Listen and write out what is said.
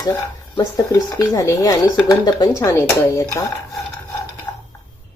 मस्त क्रिस्पी झाले हे आणि सुगंध पण छान येतोय याचा.